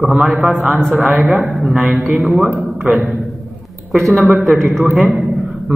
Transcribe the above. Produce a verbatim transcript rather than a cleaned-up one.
तो हमारे पास आंसर आएगा nineteen over twelve. Question number thirty two है।